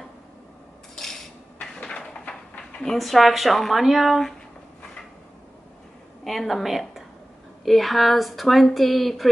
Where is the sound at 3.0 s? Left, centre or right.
Centre.